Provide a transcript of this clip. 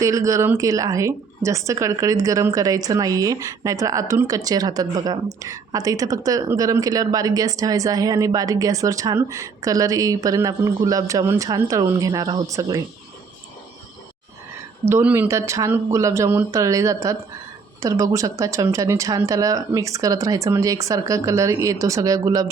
तेल गरम केलं आहे. जास्त कडकडीत गरम करायचं नाही आहे, नाहीतर आतून कच्चे राहतात बघा. आता इथं फक्त गरम केल्यावर बारीक गॅस ठेवायचा आहे आणि बारीक गॅसवर छान कलर येईपर्यंत आपण गुलाबजामुन छान तळून घेणार आहोत सगळे. 2 मिनटात छान गुलाबजामुन तळले जातात. तर बघू शकता, चमच्याने छान त्याला मिक्स करत राहायचं, म्हणजे एकसारखा कलर येतो सगळ्या गुलाब.